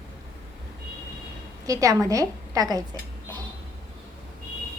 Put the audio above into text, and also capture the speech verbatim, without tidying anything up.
ते त्यामध्ये टाकायचं आहे.